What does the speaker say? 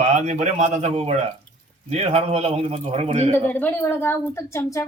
ನೀ ಬರೀ ಮಾತಾಡ್ಸಕ್ ಹೋಗ್ಬೇಡ. ನೀರ್ ಹರಿದು ಹೋಲ್ಲ ಹೋಗಿ ಮತ್ತೆ ಹೊರಗೆ ಬರೀ. ನಿಂದ ಗಡ್ಬಡಿ ಒಳಗ ಊಟಕ್ ಚಮಚ.